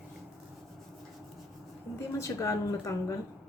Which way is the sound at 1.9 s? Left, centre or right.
Left.